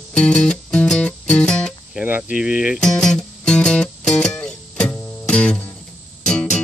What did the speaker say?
Cannot deviate.